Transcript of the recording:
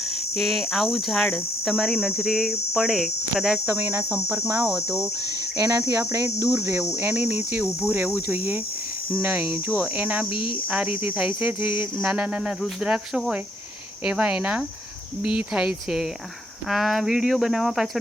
કે આવું ઝાડ તમારી નજરે પડે, કદાચ તમે એના સંપર્કમાં આવો તો એનાથી આપણે દૂર રહેવું, એની નીચે ઊભું રહેવું જોઈએ નહીં. જુઓ, એના બી આ રીતે થાય છે, જે નાના નાના રુદ્રાક્ષ હોય એવા એના બી થાય છે. આ વિડીયો બનાવવા પાછળ.